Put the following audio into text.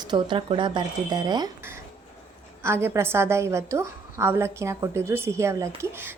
ಸ್ತೋತ್ರ ಕೂಡ ಬರ್ತಿದ್ದಾರೆ. ಹಾಗೆ ಪ್ರಸಾದ ಇವತ್ತು ಅವಲಕ್ಕಿನ ಕೊಟ್ಟಿದ್ರು, ಸಿಹಿ ಅವಲಕ್ಕಿ.